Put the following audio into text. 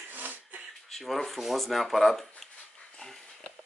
Și vă rog frumos, neapărat.